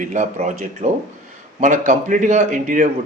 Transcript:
Villa ప్రాజెక్ట్లో మన కంప్లీట్గా ఇంటీరియర్.